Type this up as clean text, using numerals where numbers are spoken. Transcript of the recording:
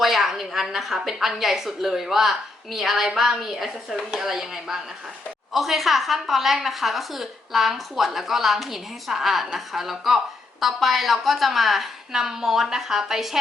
วอย่างหนึ่งอันนะคะ เป็นอันใหญ่สุดเลยว่ามีอะไรบ้างมีอ c เซสซอรี่อะไรยังไงบ้างนะคะ โอเคค่ะ ขั้นตอนแรกนะคะก็คือล้างขวดแล้วก็ล้างหินให้สะอาดนะคะ แล้วก็ต่อไปเราก็จะมานำมอสนะคะ ไปแช่